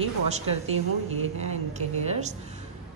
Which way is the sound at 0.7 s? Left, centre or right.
Right.